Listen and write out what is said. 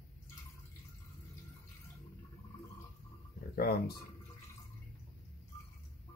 Here it comes.